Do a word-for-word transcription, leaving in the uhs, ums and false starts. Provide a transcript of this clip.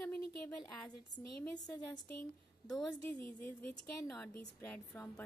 Communicable, as its name is suggesting, those diseases which cannot be spread from